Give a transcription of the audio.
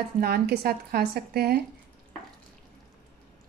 नान के साथ खा सकते हैं।